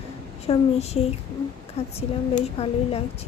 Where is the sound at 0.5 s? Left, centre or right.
Left.